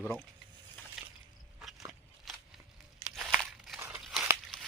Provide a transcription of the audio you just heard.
Brouh.